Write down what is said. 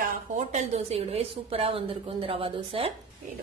Hotel தோசையை விடவே சூப்பரா வந்திருக்கும் இந்த ரவா தோசை.